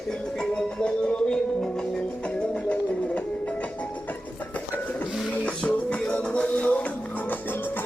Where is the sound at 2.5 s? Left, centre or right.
Left.